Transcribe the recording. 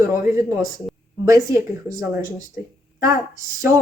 Здорові відносини, без якихось залежностей. Та сьоме.